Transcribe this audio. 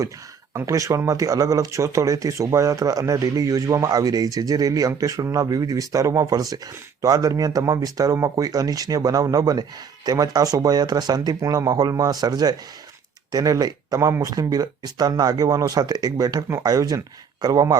અંકલેશ્વરમાંથી અલગ અલગ છ સ્થળોએથી શોભાયાત્રા અને રેલી યોજવામાં આવી રહી છે, જે રેલી અંકલેશ્વરના વિવિધ વિસ્તારોમાં ફરશે. તો આ દરમિયાન તમામ વિસ્તારોમાં કોઈ અનિચ્છનીય બનાવ ન બને તેમજ આ શોભાયાત્રા શાંતિપૂર્ણ માહોલમાં સર્જાય તેને લઈ તમામ મુસ્લિમ વિસ્તારના આગેવાનો સાથે એક બેઠકનું આયોજન કરવામાં.